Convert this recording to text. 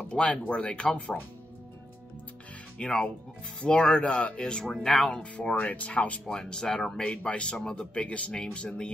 Blend where they come from. You know, Florida is renowned for its house blends that are made by some of the biggest names in the